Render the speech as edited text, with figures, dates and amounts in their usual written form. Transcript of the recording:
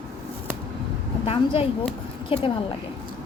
দাম যাই হোক, খেতে ভাল লাগে।